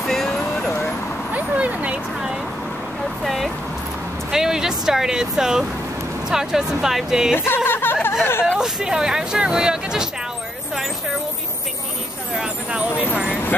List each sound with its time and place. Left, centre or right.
0.0 s vehicle: centre
1.3 s vehicle: right
3.3 s a sound: centre
4.3 s speech: centre
7.3 s a sound: left
8.2 s speech: left
8.5 s speech: centre
13.1 s speech: centre